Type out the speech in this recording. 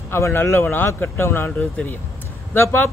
அவன் நல்லவனா கெட்டவனான்றது தெரியும். இந்த.